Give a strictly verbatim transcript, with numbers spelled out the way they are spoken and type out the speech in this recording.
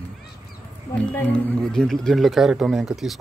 దీంట్లో దీంట్లో క్యారెట్ ఉన్నాయి ఇంకా తీసుకో.